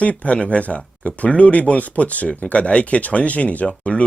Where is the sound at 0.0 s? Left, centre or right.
Left.